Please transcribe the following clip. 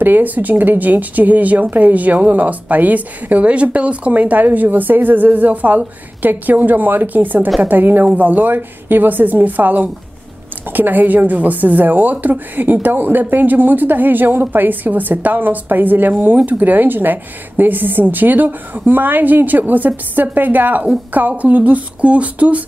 Preço de ingrediente de região para região no nosso país. Eu vejo pelos comentários de vocês, às vezes eu falo que aqui onde eu moro, aqui em Santa Catarina, é um valor, e vocês me falam que na região de vocês é outro. Então depende muito da região do país que você tá. O nosso país, ele é muito grande, né, nesse sentido. Mas, gente, você precisa pegar o cálculo dos custos.